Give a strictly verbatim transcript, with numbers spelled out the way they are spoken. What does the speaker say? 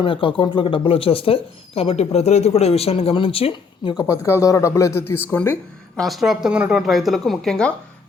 మీ యొక్క అకౌంట్లోకి డబ్బులు వచ్చేస్తాయి. కాబట్టి ప్రతి రైతు కూడా ఈ విషయాన్ని గమనించి ఈ యొక్క పథకాల ద్వారా డబ్బులు అయితే తీసుకోండి. రాష్ట్ర వ్యాప్తంగా ఉన్నటువంటి రైతులకు ముఖ్యంగా.